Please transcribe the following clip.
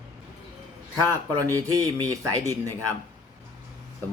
ถ้ากรณีที่มีสายดินนะครับ